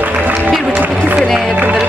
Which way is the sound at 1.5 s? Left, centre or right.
Right.